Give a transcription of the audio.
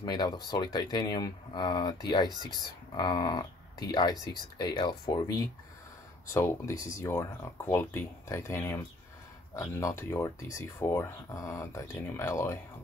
Made out of solid titanium, Ti6Al4V. So this is your quality titanium, and not your TC4 titanium alloy.